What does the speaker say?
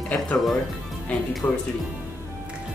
After work and before sleep.